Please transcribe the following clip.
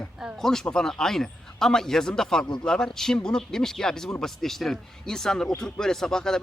Evet. Konuşma falan aynı. Ama yazımda farklılıklar var. Çin bunu demiş ki ya biz bunu basitleştirelim. İnsanlar oturup böyle sabaha kadar.